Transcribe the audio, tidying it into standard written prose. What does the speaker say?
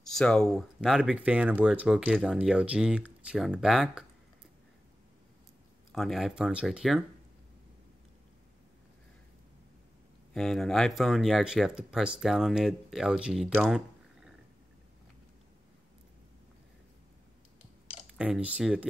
So, not a big fan of where it's located on the LG. It's here on the back. On the iPhone, it's right here. And on iPhone, you actually have to press down on it. The LG, you don't. And you see that the